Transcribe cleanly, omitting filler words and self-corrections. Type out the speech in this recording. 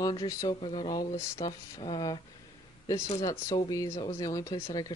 Laundry soap, I got all this stuff. This was at Sobeys. That was the only place that I could